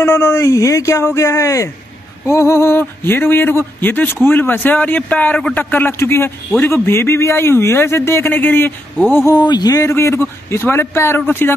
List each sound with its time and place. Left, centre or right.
0.0 s speech: left
9.5 s a man's voice: left
9.8 s speech: left